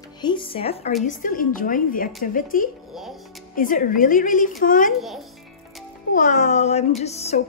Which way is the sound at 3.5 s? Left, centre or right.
Left.